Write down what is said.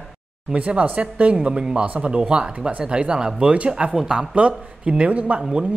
Mình sẽ vào setting và mình mở sang phần đồ họa thì các bạn sẽ thấy rằng là với chiếc iPhone 8 Plus thì nếu như các bạn muốn.